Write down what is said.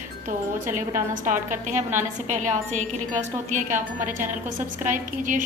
तो चलिए बनाना स्टार्ट करते हैं। बनाने से पहले आपसे एक ही रिक्वेस्ट होती है कि आप हमारे चैनल को सब्सक्राइब कीजिए,